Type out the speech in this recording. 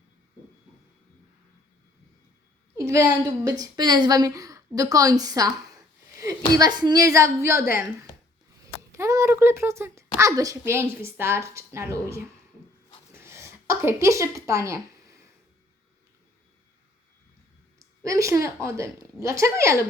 I będę tu być z wami do końca. I was nie zawiodę. Ja mam w ogóle procent? A, 25 wystarczy na luzie. Okej, pierwsze pytanie. Wymyślone ode mnie. Dlaczego ja lubię